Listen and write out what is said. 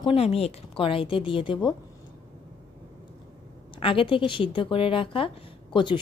এখন আমি কড়াইতে দিয়ে দেব আগে থেকে সিদ্ধ করে রাখা কচু।